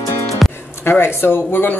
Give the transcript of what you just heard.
All right, so we're going to